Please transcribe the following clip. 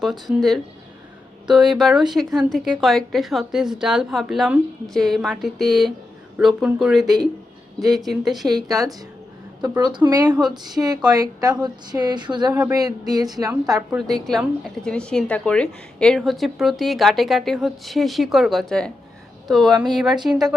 পছন্দের। তো এবারও সেখান থেকে কয়েকটা সতেজ ডাল ভাবলাম যে মাটিতে রোপণ করে দেই, যেই চিন্তা সেই কাজ। তো প্রথমে হচ্ছে কয়েকটা হচ্ছে সোজাভাবে দিয়েছিলাম, তারপর দেখলাম একটা জিনিস চিন্তা করে এর হচ্ছে প্রতি গাঁটে গাঁটে হচ্ছে শিকড় গজায়। তো আমি এবার চিন্তা।